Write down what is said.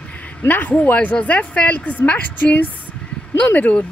Na rua José Félix Martins, número